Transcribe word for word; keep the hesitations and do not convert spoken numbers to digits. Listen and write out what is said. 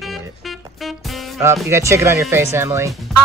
Oh, you got chicken on your face, Emily.